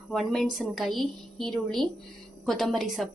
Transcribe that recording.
ಒಣಮೆಣ್ಸಿನ್ಕಾಯಿ, ಈರುಳ್ಳಿ, ಕೊತ್ತಂಬರಿ ಸೊಪ್ಪು.